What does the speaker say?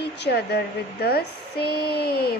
Each other with the same.